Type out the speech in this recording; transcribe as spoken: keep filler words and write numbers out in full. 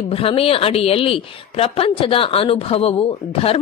ಭ್ರಮೆಯ ಅಡಿಯಲ್ಲಿ ಪ್ರಪಂಚದ ಅನುಭವವು ಧರ್ಮ.